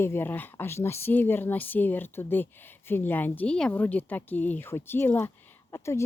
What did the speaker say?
Севера, аж на север туди, Фінляндії. Я вроде так і хотіла, а тоді.